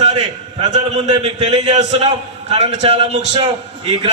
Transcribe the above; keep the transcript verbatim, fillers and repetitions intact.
ప్రజల ముందే మీకు తెలియజేస్తున్నాం. కరెంట్ చాలా ముఖ్యం. ఈ.